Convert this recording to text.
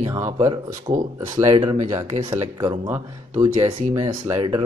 यहाँ पर उसको स्लाइडर में जाके सेलेक्ट करूँगा। तो जैसे ही मैं स्लाइडर